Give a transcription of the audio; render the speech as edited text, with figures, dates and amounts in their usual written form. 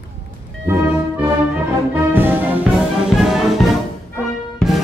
(no speech)